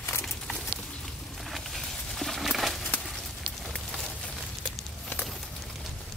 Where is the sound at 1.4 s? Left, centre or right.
Centre.